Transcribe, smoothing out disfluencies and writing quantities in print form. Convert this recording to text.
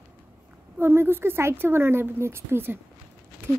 और मेरे को उसके साइड से बनाना है नेक्स्ट पीस। ठीक।